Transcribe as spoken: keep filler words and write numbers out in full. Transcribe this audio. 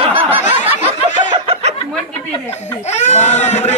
ମୁଇଁ ଯିବି ରେ। ବାପରେ।